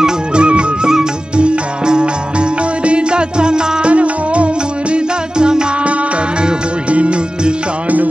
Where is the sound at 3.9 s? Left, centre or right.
Right.